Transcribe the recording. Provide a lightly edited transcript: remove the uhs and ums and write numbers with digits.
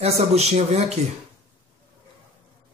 Essa buchinha vem aqui.